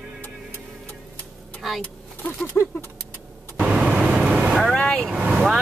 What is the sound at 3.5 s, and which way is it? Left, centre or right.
Vehicle, centre.